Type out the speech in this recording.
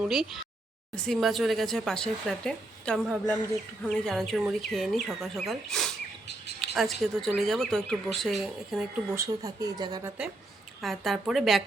মুড়ি। সিম্বা চলে গেছে পাশের ফ্ল্যাটে, তো আমি ভাবলাম যে একটুখানি চানাচুর মুড়ি খেয়ে নিই সকাল সকাল। আজকে তো চলে যাব, তো একটু বসে এখানে একটু বসেও থাকি এই জায়গাটাতে। আর তারপরে ব্যাগ।